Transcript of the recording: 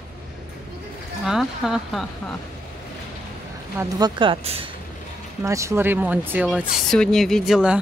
Ага. Адвокат начал ремонт делать. Сегодня видела.